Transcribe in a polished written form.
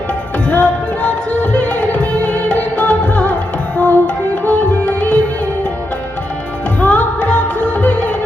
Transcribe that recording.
ঝাঁকড়া চুলের মেয়ের কথা কাউকে বলিনি, ঝাঁকড়া চুলের।